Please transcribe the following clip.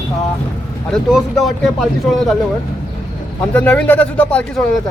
आता तो सुद्धा वाटते पालखी सोहळ्याला चालल्यावर. आमचा नवीन दादा सुद्धा पालखी सोहळ्याला.